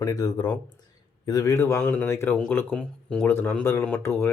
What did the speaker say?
பண்ணிட்டு இருக்கிறோம். இது வீடு வாங்கணும்னு நினைக்கிற உங்களுக்கும் உங்களது நண்பர்கள் மற்றும்.